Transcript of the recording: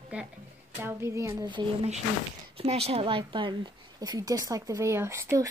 That will be the end of the video. Make sure you smash that like button. If you dislike the video, still.